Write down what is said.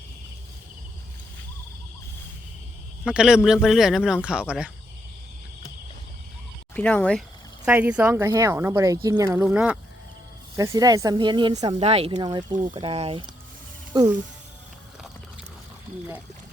มันก็เริ่มเหลืองไปเรื่อยๆนะพี่น้อง ข้าวก็ได้ พี่น้องเอ้ย ไซที่สองก็แห้วเนาะ บ่ได้กินหยังเนาะลุงเนาะ ก็สิได้ส่ำเห็น เห็นส่ำได้พี่น้องเอ้ย ปูก็ได้ นี่แหละ